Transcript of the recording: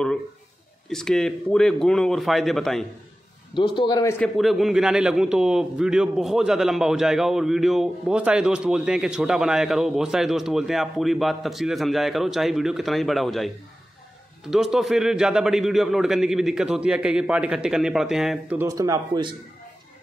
इसके पूरे गुण और फ़ायदे बताएं। दोस्तों अगर मैं इसके पूरे गुण गिनाने लगूं तो वीडियो बहुत ज़्यादा लंबा हो जाएगा और वीडियो बहुत सारे दोस्त बोलते हैं कि छोटा बनाया करो, बहुत सारे दोस्त बोलते हैं आप पूरी बात तफसील से समझाया करो, चाहे वीडियो कितना ही बड़ा हो जाए। तो दोस्तों फिर ज़्यादा बड़ी वीडियो अपलोड करने की भी दिक्कत होती है, कई कई पार्ट इकट्ठे करने पड़ते हैं। तो दोस्तों मैं आपको इस